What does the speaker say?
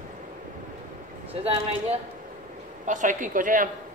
Sẽ ra ngay nhé. Bác xoáy kịch vào cho em.